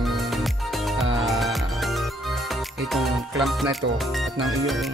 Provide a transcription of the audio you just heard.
Itong clamp na ito at ng iyong